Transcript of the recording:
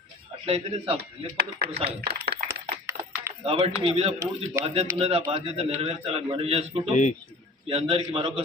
అట్లయితేనే సాగుతుంది, లేకపోతే కొనసాగదు. కాబట్టి మీ మీద పూర్తి బాధ్యత ఉన్నది. ఆ బాధ్యత నెరవేర్చాలని మనవి చేసుకుంటూ మీ అందరికీ మరొక.